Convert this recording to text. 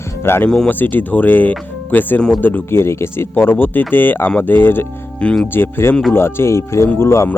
রানী মৌমাছিটি ধরে কেসের মধ্যে ঢুকিয়ে রেখেছি। পরবর্তীতে আমাদের যে ফ্রেমগুলো আছে এই ফ্রেমগুলো আমরা